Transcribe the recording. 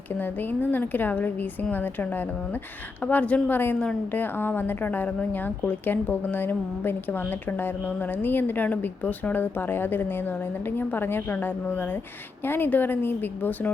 ചോദിക്കുന്നത്, ഇന്ന് നിനക്ക് രാവിലെ വീസിങ് വന്നിട്ടുണ്ടായിരുന്നു എന്ന്. അപ്പോൾ അർജുൻ പറയുന്നുണ്ട്, ആ വന്നിട്ടുണ്ടായിരുന്നു, ഞാൻ കുളിക്കാൻ പോകുന്നതിന് മുമ്പ് എനിക്ക് വന്നിട്ടുണ്ടായിരുന്നു എന്ന് പറയുന്നത്. നീ എന്തിനാണ് ബിഗ് ബോസിനോട് അത് പറയാതിരുന്നതെന്ന് പറയുന്നുണ്ട്. ഞാൻ പറഞ്ഞിട്ടുണ്ടായിരുന്നു എന്ന് പറയുന്നത്. ഞാൻ ഇതുവരെ നീ ബിഗ് ബോസിനോട്